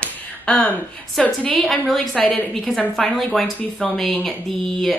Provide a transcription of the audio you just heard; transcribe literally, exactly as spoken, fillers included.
Um, so today I'm really excited because I'm finally going to be filming the